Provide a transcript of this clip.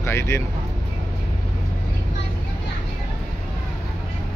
Kaidin.